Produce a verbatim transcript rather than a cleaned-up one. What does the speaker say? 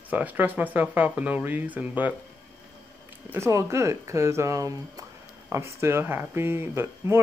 So I stress myself out for no reason, but it's all good 'cause, um, I'm still happy, but more.